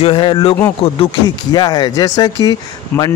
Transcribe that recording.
जो है लोगों को दुखी किया है। जैसा कि।